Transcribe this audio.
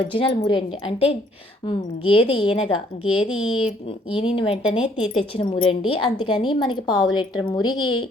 Original మురి అండి. అంటే గేదె ఈనగా, గేదె ఈనిన వెంటనే తెచ్చిన మురి అండి. అందుకని మనకి పావు లీటర్ మురికి.